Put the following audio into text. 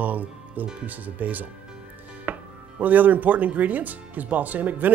Long little pieces of basil. One of the other important ingredients is balsamic vinegar.